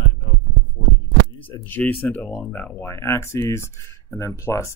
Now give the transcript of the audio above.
of 40 degrees, adjacent along that y-axis, and then plus